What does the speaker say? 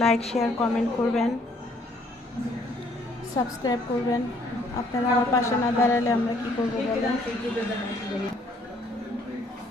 Like, share, comment করবেন, subscribe করবেন। আপনারা আমার পাশে না দাঁড়ালে আমরা কি করবো বলেন?